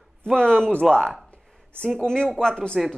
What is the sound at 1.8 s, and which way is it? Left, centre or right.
Speech, centre.